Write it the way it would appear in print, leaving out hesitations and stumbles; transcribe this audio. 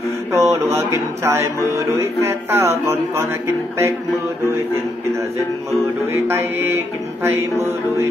Thô lùa kin chai mư đuổi khét ta con con kin pếc mư đuổi tiền kin dên mư đuổi tay kin thay mư đuổi.